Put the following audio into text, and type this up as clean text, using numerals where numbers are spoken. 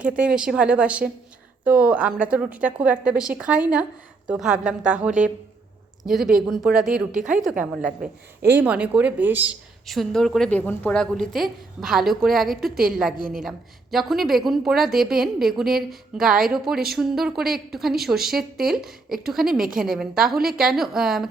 খেতে বেশি ভালোবাসে। তো আমরা তো রুটিটা খুব একটা বেশি খাই না, তো ভাবলাম তাহলে যদি বেগুন পোড়া দিয়ে রুটি খাই তো কেমন লাগবে। এই মনে করে বেশ সুন্দর করে বেগুন পোড়াগুলিতে ভালো করে আগে একটু তেল লাগিয়ে নিলাম। যখনই বেগুন পোড়া দেবেন, বেগুনের গায়ের ওপরে সুন্দর করে একটুখানি সর্ষের তেল একটুখানি মেখে নেবেন। তাহলে কেন?